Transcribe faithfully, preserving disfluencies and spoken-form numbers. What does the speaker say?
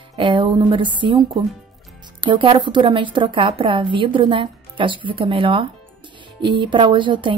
É o número cinco. Eu quero futuramente trocar pra vidro, né? Que eu acho que fica melhor. E pra hoje eu tenho